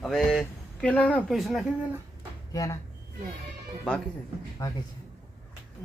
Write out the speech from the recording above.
હવે પેલા પૈસા નાખી દેલા. ક્યાં? બાકી છે. બાકી છે.